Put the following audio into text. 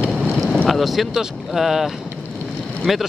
A 200 metros.